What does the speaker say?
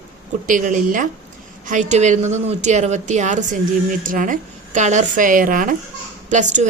കുട്ടികളില്ല. ഹൈറ്റ് വരുന്നത് 166 സെൻറ്റിമീറ്ററാണ്. Colour fair ആണ്. +2.